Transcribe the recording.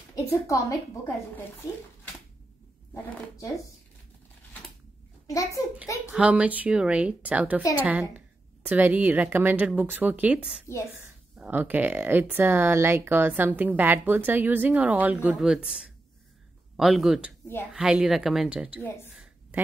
It's a comic book, as you can see. Lot of pictures. That's it. Thank you. How much you rate out of 10? 10 out of 10. It's very recommended books for kids. Yes. Okay, it's like something bad words are using or all good words? All good. Yeah. Highly recommended. Yes.